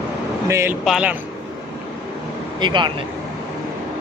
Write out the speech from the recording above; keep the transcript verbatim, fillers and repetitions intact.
മേൽപ്പാലാണ് ഈ കാണുന്നത്.